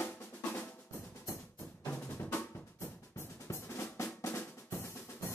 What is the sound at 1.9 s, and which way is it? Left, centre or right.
Drum, left.